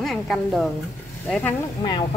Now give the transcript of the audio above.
Ăn canh đường để thắng nước màu.